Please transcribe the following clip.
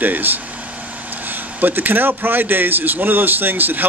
Days. But the Canal Pride Days is one of those things that helps.